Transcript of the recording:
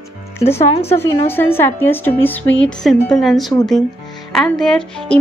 The songs of innocence appears to be sweet, simple and soothing, and their